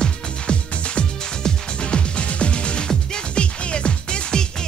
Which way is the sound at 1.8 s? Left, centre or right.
Left.